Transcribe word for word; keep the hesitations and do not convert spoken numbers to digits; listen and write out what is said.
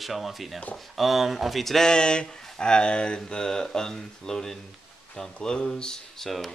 Show 'em on feet now. Um, on feet today, I had the unloaded Dunk Lows. So.